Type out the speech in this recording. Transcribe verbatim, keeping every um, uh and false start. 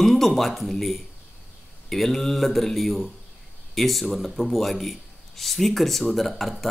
ಒಂದು ಮಾತಿನಲ್ಲಿ ಇವೆಲ್ಲದರಲ್ಲಿಯೂ ಯೇಸುವನ್ನು ಪ್ರಭುವಾಗಿ ಸ್ವೀಕರಿಸುವುದರ ಅರ್ಥ.